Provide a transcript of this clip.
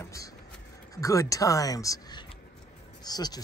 Good times. Sister.